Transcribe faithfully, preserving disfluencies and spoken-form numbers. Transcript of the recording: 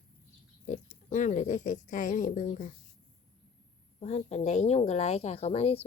เด็ดงามเลยได้ใส่ไข่มาให้เบิ่งค่ะ ว่าหันปันใดยุ่งกับไรค่ะ เขามาในส